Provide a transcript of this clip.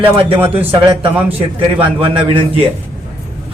आपल्या माध्यमातून सगळ्या तमाम शेतकरी बांधवांना विनंती आहे.